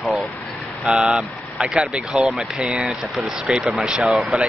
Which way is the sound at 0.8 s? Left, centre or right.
Centre.